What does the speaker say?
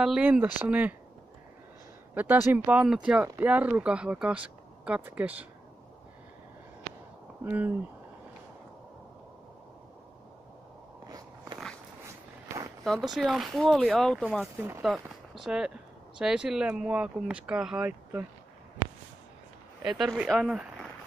Lintassa, niin vetäisin pannut ja jarrukahva katkes. Tää on tosiaan puoli automaatti, mutta se ei silleen mua kummiskaan haittaa. Ei tarvi aina.